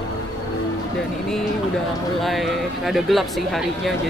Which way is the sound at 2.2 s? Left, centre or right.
Centre.